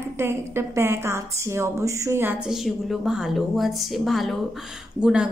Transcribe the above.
একটা একটা প্যাক আছে, অবশ্যই আছে, সেগুলো ভালোও আছে, ভালো।